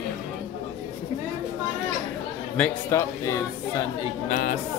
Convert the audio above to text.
Next up is San Ignace.